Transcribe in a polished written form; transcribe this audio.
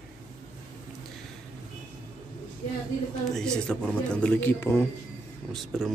Ahí se está formateando el equipo. Vamos a esperar.